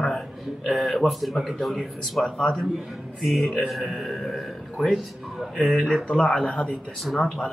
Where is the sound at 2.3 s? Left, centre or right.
Centre.